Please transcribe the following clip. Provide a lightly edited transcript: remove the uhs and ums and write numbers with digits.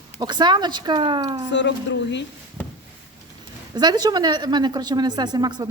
Оксаночка. 42-й. Знаєте, що коротше, мене Стася і Макс в